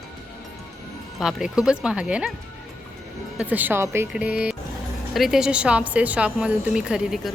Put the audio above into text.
बापरे, खूपच महाग आहे ना. त्याचं शॉप आहे इकडे. तर इथे असे शॉप्स आहेत, शॉपमधून तुम्ही खरेदी करू.